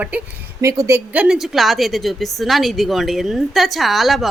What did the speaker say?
కాబట్టి మీకు దగ్గర నుంచి క్లాత్ అయితే చూపిస్తున్నాను. ఇదిగోండి, ఎంత చాలా బాగుంది.